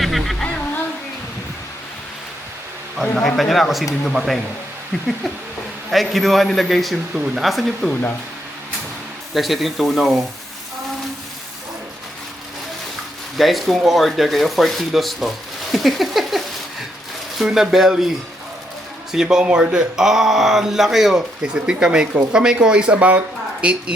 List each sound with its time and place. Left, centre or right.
0.0 s music: centre
3.2 s speech: centre
5.9 s speech: centre
9.3 s speech: centre
13.3 s speech: centre
19.1 s speech: centre
19.5 s speech: right
19.7 s speech: centre